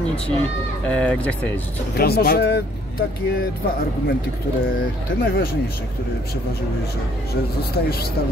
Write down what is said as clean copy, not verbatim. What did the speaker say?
I gdzie chcę jeździć. To może takie dwa argumenty, które te najważniejsze, które przeważyły, że zostajesz w Stali.